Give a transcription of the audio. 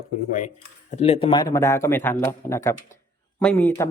หนหวยเลือดต้นไม้ธรรมดาก็ไม่ทันแล้วนะครับ ไม่มีตำ